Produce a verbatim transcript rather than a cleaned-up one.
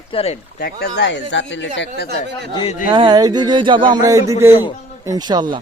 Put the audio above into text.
করেন ট্রাক্টর যায়, যাত্রী ট্রাক্টর যায়। হ্যাঁ হ্যাঁ এইদিকেই যাবো আমরা, এইদিকেই ইনশাল্লাহ।